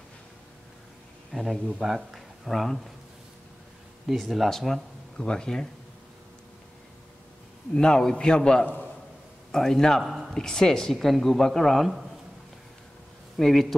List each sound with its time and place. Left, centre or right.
1.3 s speech: centre
4.1 s speech: centre
5.1 s speech: centre
7.7 s speech: centre
13.4 s speech: centre